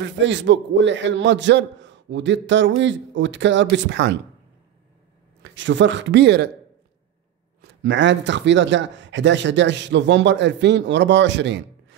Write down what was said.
في الفيسبوك ولا يحل متجر ودير الترويج وتكل ربي سبحانه. شفتوا فرق كبير مع هذه التخفيضات تاع 11 نوفمبر 2024.